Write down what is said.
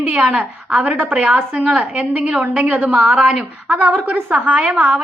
വേണ്ടിയാണ്. അവരുടെ പ്രയാസങ്ങൾ എന്തെങ്കിലും ഉണ്ടെങ്കിൽ അത് മാറാനും അത് അവർക്കൊരു സഹായമാവ.